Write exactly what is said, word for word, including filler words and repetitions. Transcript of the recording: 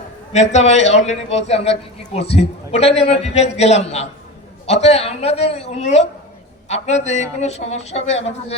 নেতা ভাই অলরেডি বলছে আমরা কি কি করছি, ওটা নিয়ে আমরা ডিটেলস গেলাম না। অতএব আপনাদের অনুরোধ, আপনাদের এই কোনো সমস্যা হবে আমাদের।